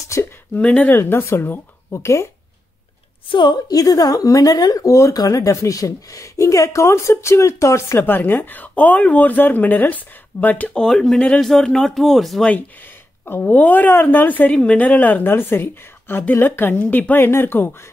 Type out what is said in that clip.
Mineral தான் சொல்லுவோம். Okay, so இதுதான் மினரல் ஓர்க்கான டெஃபினிஷன். இங்கே கான்செப்சுவல் தாட்ஸில் பாருங்க, all ores are minerals but all minerals are not ores. Why? ஓராக இருந்தாலும் சரி, மினரலாக இருந்தாலும் சரி, அதில் கண்டிப்பாக என்ன இருக்கும்?